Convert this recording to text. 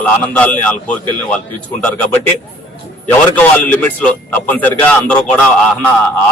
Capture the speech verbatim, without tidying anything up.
ఆనందాలని, వాళ్ళ కోరికల్ని వాళ్ళు తీర్చుకుంటారు. కాబట్టి ఎవరికి వాళ్ళ లిమిట్స్ లో తప్పనిసరిగా అందరూ కూడా ఆహ్నా.